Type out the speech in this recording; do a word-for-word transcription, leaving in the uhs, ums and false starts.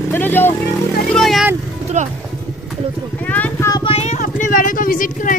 चलो जाओ, उतरो यार, उतरो, चलो उतरो। यार आप आए अपने वेड़े को विजिट कराएं।